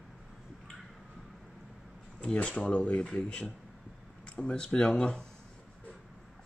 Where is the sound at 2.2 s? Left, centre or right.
Centre.